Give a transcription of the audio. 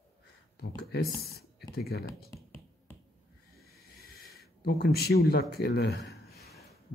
Donc S est égal à I. Donc نمشيو.